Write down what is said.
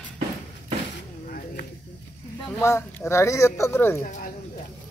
అమ్మా రెడీ చేస్తుంది అది.